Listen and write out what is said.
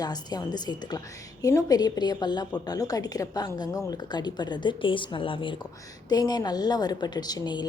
ஜாஸ்தியாக வந்து சேர்த்துக்கலாம். இன்னும் பெரிய பெரிய பல்லாக போட்டாலும் கடிக்கிறப்ப அங்கங்கே உங்களுக்கு கடிப்படுறது டேஸ்ட் நல்லாவே இருக்கும். தேங்காய் நல்லா வறுபட்டுடுச்சு நெய்யில்.